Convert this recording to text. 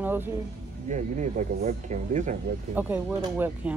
Those here? Yeah, you need like a webcam. These aren't webcams. Okay, where the webcam?